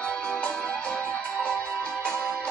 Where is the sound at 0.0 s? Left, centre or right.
Centre.